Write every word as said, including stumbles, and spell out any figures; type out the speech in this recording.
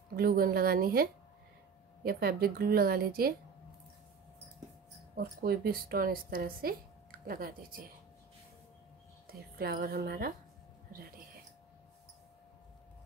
Glue gun लगानी है या फैब्रिक ग्लू लगा लीजिए और कोई भी स्टोन इस तरह से लगा दीजिए। तो ये फ्लावर हमारा रेडी है।